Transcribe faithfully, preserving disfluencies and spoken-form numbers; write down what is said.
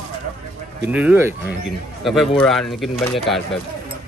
กินเรื่อยๆกินกาแฟโบราณกินบรรยากาศแบบ